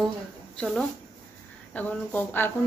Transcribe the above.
চলো এখন।